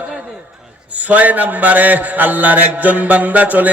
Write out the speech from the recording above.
6 নম্বরে আল্লাহর একজন বান্দা চলে।